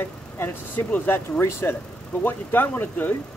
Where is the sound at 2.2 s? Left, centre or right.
Left.